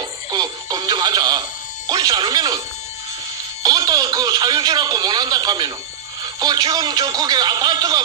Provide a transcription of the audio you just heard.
그 검증하자. 그렇지 않으면은 그것도 그 사유지라고 못한다 하면은 그 지금 저 그게 아파트가.